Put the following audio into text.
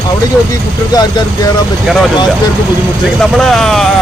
അവിടേക്ക് നോക്കി കുട്ടികൾക്ക് ആർക്കാരും കയറാൻ പറ്റില്ല, കയറാൻ പറ്റില്ല. ആൾക്കാർക്ക് ബുദ്ധിമുട്ട്. ശരിക്കും നമ്മള്.